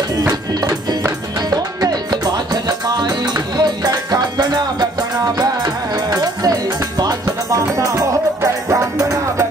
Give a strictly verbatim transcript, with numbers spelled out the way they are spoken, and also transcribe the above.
ओंदे बाछल माई। ओ कै कांगना बसना बै। ओंदे बाछल माता। ओ कै कांगना।